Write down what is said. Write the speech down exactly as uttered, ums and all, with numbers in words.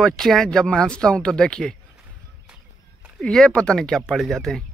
अच्छे हैं, जब मैं हंसता हूँ तो देखिए ये पता नहीं क्या पड़ जाते हैं।